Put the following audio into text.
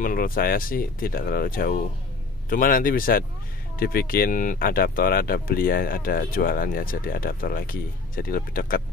Menurut saya sih tidak terlalu jauh. Cuma nanti bisa dibikin adaptor, ada belian, ada jualannya, jadi adaptor lagi, jadi lebih dekat.